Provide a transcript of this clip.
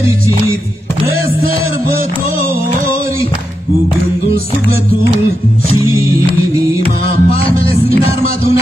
Fericit de sărbători, cu gândul, sufletul și inima. Palmele sunt arma.